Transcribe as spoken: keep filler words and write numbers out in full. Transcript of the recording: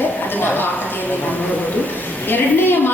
ಅದನ್ನು ಆ ಕಥೆಯಲ್ಲಿ ನಾವು ನೋಡಬಹುದು. ಎರಡನೆಯ.